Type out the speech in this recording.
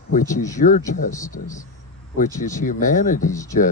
Which is your justice, which is humanity's justice.